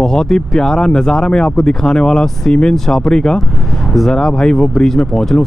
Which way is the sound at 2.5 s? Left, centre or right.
Centre.